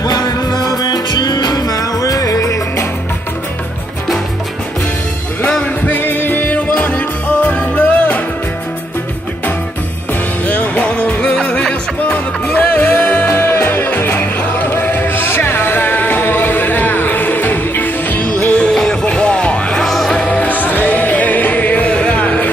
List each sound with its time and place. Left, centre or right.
0.0 s music: left
5.5 s music: centre
5.9 s music: left
10.4 s music: left
13.3 s music: left; by 20.1 s centre
20.1 s music: centre
20.5 s music: left